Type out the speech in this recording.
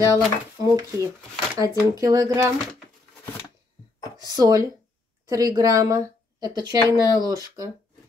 Взяла муки 1 килограмм, соль 3 грамма, это чайная ложка.